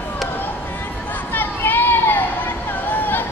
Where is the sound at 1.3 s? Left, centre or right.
Left.